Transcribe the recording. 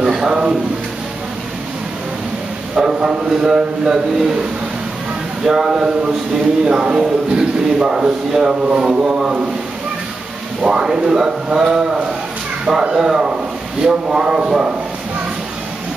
الحمد. الحمد لله الذي جعل المسلمين عيد الفطر بعد صيام رمضان وعيد الأضحى بعد يوم عرفة.